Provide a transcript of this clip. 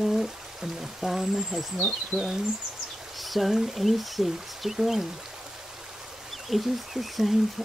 And the farmer has not sown any seeds to grow. It is the same for